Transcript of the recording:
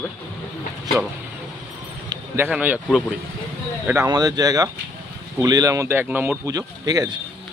চলো দেখানো যাক পুরোপুরি। এটা আমাদের জায়গা, হুগলি জেলার মধ্যে 1 নম্বর পুজো, ঠিক আছে।